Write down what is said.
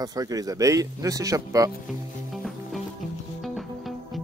Afin que les abeilles ne s'échappent pas.